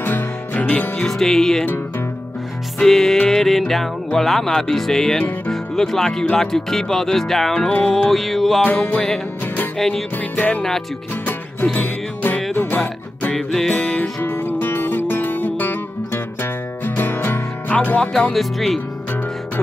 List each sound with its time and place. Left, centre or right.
0.0 s music: left
0.6 s music: left
0.9 s speech: centre
2.8 s speech: centre
3.3 s music: centre
5.5 s speech: centre
8.1 s music: centre
8.7 s music: left
9.8 s music: centre
10.1 s music: left
11.7 s music: left
16.8 s music: left
18.3 s music: centre